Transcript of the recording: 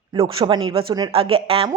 লোকসভা নির্বাচনের আগে এমন।